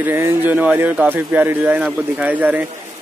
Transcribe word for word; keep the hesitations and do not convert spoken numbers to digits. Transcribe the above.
Range होने वाली है और काफ़ी प्यारे डिज़ाइन आपको दिखाए जा रहे हैं।